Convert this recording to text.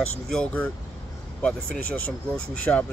Got some yogurt. About to finish up some grocery shopping.